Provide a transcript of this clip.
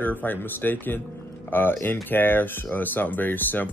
If I'm mistaken, in cash, something very simple.